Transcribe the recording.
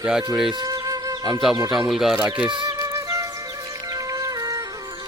त्याच वेळेस आमचा मोठा मुलगा राकेश.